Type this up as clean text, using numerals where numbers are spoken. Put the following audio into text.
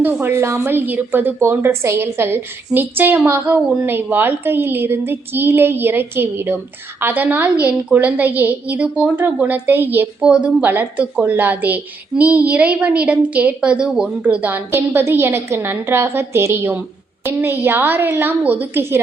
கொள்ளாமல் இருப்பது போன்ற செயல்கள் நிச்சயமாக உன்னை வாழ்க்கையில் இருந்து கீழே இறக்கிவிடும். அதனால் என் குழந்தையே, இது போன்ற குணத்தை எப்போதும் வளர்த்து கொள்ளாதே. நீ இறைவனிடம் கேட்பது ஒன்றுதான் என்பது எனக்கு நன்றாக தெரியும். என்னை யாரெல்லாம் ஒதுக்குகிறார்களோ.